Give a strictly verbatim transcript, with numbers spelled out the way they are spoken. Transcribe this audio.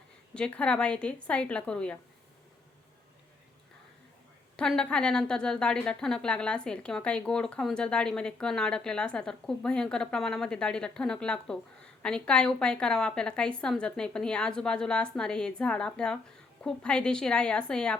जे खराब आहे ते साईडला करूया. थंड खाल्यानंतर जर दाढीला ठणक लागला असेल किंवा काही गोड खाऊन जर दाढीमध्ये कण अडकलेला असला तर खूप भयंकर प्रमाणामध्ये दाढीला ठणक लागतो आणि काय उपाय करावा आपल्याला काहीच समजत नाही. पण हे आजूबाजूला असणारे हे झाड आपल्या खूप फायदेशीर आहे असं हे.